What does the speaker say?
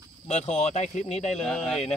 เบอร์โทรใต้คลิปนี้ได้เลยนะ